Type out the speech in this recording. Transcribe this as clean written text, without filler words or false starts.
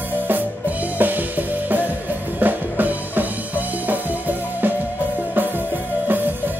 (no speech)